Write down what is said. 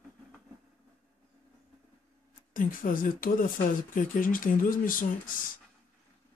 Tem que fazer toda a fase, porque aqui a gente tem duas missões.